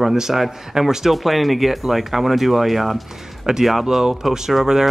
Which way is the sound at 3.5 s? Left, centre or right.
Centre.